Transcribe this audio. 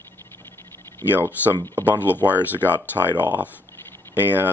You know, a bundle of wires that got tied off. And